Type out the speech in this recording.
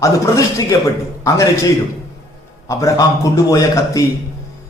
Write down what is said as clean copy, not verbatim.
അത് പ്രതിഷ്ഠിക്കപ്പെട്ടു. അങ്ങനെ ചെയ്തു. അബ്രഹാം കൊണ്ടുപോയ കത്തി.